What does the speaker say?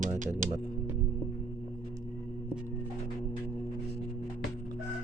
Mga kagimat.